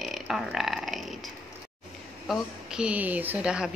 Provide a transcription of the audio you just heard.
Alright. Okay, so dah habis.